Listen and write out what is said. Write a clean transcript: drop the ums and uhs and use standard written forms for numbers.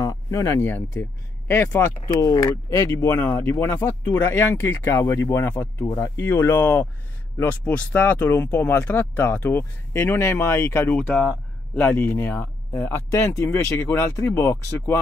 Non ha niente. È fatto, è di buona fattura e anche il cavo è di buona fattura. Io l'ho spostato, l'ho un po' maltrattato e non è mai caduta la linea. Attenti invece che con altri box,